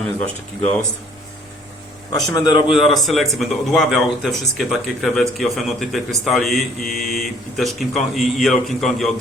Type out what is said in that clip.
Jest właśnie taki ghost. Właśnie będę robił zaraz selekcję, będę odławiał te wszystkie takie krewetki o fenotypie krystali i też King Kong, i Yellow King Kongi.